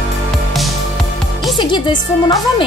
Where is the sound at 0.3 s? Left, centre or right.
Centre.